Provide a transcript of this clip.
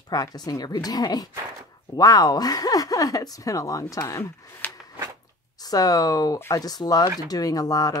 Practicing every day. Wow, it's been a long time. So I just loved doing a lot